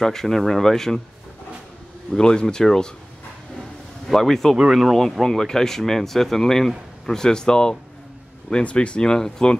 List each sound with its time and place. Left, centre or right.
0.0 s speech: centre
2.1 s speech: centre
4.1 s speech: centre